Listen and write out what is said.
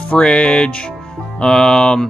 Fridge.